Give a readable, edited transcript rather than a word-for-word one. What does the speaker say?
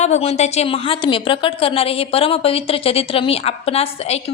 भगवंताचे महात्म्य प्रकट करणारे हे परमपवित्र चरित्र मी आपणास.